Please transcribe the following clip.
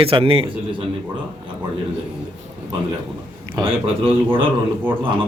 Facilities అన్నీ కూడా ఏర్పాటు చేయడం జరిగింది, ఇబ్బంది లేకుండా. అలాగే ప్రతిరోజు కూడా 2 పూట్ల.